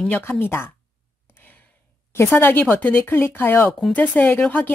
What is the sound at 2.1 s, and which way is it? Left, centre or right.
Speech, left.